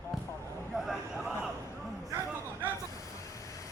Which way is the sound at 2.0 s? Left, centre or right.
Right.